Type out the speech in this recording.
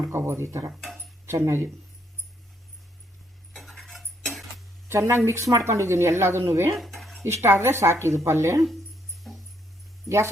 ಮಾಡ್ಕೋಬೋದು ಈ ಥರ ಚೆನ್ನಾಗಿ ಚೆನ್ನಾಗಿ ಮಿಕ್ಸ್ ಮಾಡ್ಕೊಂಡಿದ್ದೀನಿ ಎಲ್ಲದನ್ನೂ. ಇಷ್ಟಾದರೆ ಸಾಕಿದು ಪಲ್ಯ. ಗ್ಯಾಸ್.